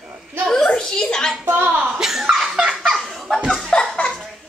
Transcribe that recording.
No, Ooh, she's hot. Bob.